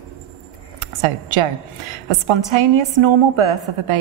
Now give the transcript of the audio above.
So, Joe, a spontaneous normal birth of a baby.